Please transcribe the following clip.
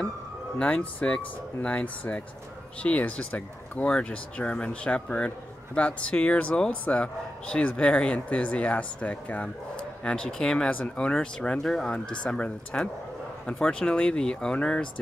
9696. She is just a gorgeous German Shepherd, about 2 years old, so she's very enthusiastic. And she came as an owner surrender on December the 10th. Unfortunately, the owners